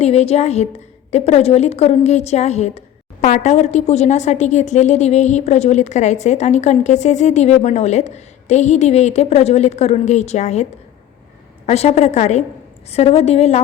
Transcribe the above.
दिवे जे आहेत ते प्रज्वलित करून घ्यायचे आहेत. पाटावरती पूजनासाठी घेतलेले दिवेही प्रज्वलित करायचे आहेत आणि कणकेचे जे दिवे बनवलेत तेही दिवे इथे प्रज्वलित करून घ्यायचे आहेत. अशा प्रकारे सर्व दिवे लावून.